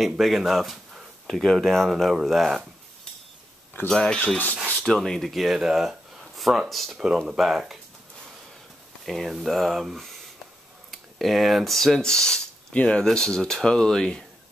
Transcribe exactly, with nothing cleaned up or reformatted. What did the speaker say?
Ain't big enough to go down and over that, because I actually still need to get uh, fronts to put on the back. And um, and since you know this is a totally